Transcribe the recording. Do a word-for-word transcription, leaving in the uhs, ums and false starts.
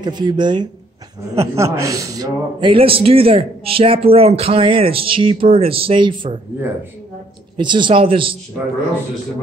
A few billion. Uh, You might if you go up. Hey, let's do the Chaparral and Cayenne. It's cheaper and it's safer. Yes. It's just all this. Chaparral's just.